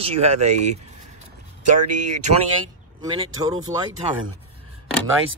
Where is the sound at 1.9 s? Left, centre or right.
Right.